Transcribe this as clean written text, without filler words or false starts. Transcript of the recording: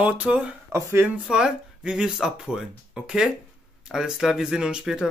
Auto, auf jeden Fall, wie wir es abholen, okay? Alles klar, wir sehen uns später.